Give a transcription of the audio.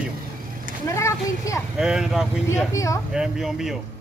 Unataka kuingia? Eh, nataka kuingia. Mbio mbio? Eh, mbio mbio.